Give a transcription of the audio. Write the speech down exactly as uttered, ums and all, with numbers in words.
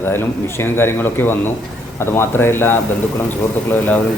ഏതായാലും മിഷ്യനും കാര്യങ്ങളൊക്കെ വന്നു. അതുമാത്രമല്ല, ബന്ധുക്കളും സുഹൃത്തുക്കളും എല്ലാവരും.